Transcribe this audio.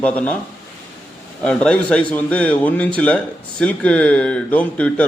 பார்த்தோன்னா drive size வந்து 1 இன்ச்சில் சில்க்கு டோம் ட்விட்டர்.